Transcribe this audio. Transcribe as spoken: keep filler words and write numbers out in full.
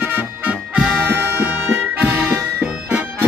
(no speech)